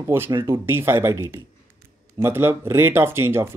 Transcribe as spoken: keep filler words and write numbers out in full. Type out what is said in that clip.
Proportional to d phi by d t, मतलब rate of change of.